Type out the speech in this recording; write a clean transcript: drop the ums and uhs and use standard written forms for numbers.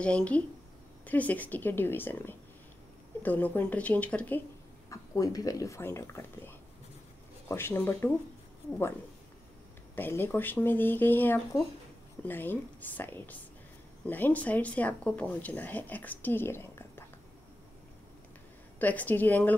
जाएंगी 360 के डिवीज़न में। दोनों को इंटरचेंज करके आप कोई भी value find out करते हैं। Question number 2 1, पहले क्वेश्चन में दी गई है आपको 9 साइड्स। 9 साइड से आपको पहुंचना है एक्सटीरियर एंगल तक। तो एक्सटीरियर एंगल